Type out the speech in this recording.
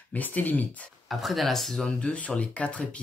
Mais c'était limite. Après, dans la saison 2, sur les 4 épisodes,